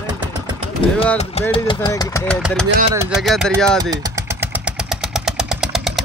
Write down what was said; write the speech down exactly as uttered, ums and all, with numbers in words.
Viewers बेड़ी दे दरमियान जगह दरिया दी।